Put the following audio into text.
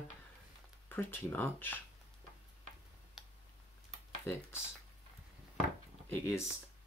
Pretty much fits. It is.